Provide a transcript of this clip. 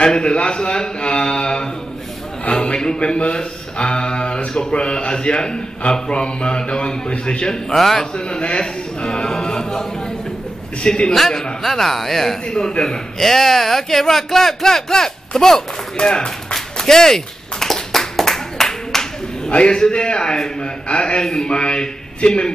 And the last one, my group members, Lance Corporal Azian from Dang Wangi Police Station, also known as Siti Nurjana. Nana, yeah. Siti Nurjana. Yeah, okay, bro. Clap, clap, clap. Tepuk. Yeah. Okay. Yesterday, I and my team members.